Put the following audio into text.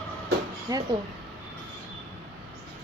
হ্যাঁ তো।